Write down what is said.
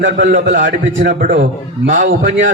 సందర్భం లోపల ఆడిపించినప్పుడు మా ఉపన్యాస.